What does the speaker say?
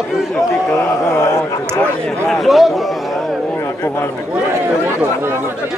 Ti kad on gore, on će sad nije.